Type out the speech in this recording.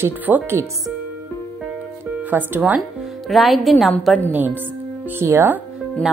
Sheet for kids. First one, write the numbered names. Here,